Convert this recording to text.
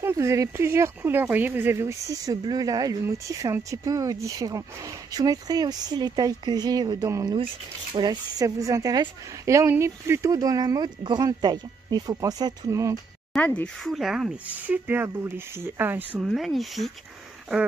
Contre, vous avez plusieurs couleurs. Vous voyez, vous avez aussi ce bleu-là. Le motif est un petit peu différent. Je vous mettrai aussi les tailles que j'ai dans mon Noz. Voilà, si ça vous intéresse. Là, on est plutôt dans la mode grande taille. Mais il faut penser à tout le monde. On a des foulards, mais super beaux les filles. Ah, ils sont magnifiques.